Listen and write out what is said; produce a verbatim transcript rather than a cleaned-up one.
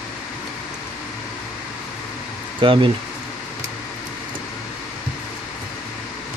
Кабель.